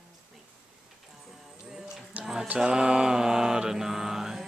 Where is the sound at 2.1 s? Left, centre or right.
Right.